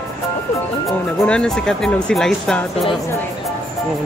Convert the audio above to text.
Oh, naguna na si Catherine ug si Liza. To. Oh,